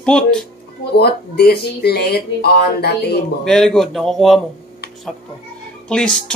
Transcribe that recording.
Put. Put this plate on the table. Very good. Nakukuha mo. Sakto. Please.